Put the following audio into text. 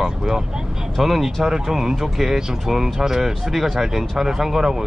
같고요. 저는 이 차를 좀 운 좋게 좀 좋은 차를, 수리가 잘 된 차를 산 거라고.